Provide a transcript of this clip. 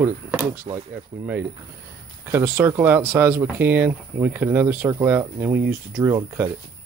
What it looks like after we made it. Cut a circle out the size of a can, and we cut another circle out, and then we used a drill to cut it.